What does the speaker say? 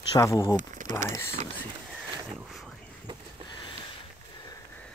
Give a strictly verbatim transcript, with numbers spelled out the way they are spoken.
Travel hub place. That's it. Little fucking things.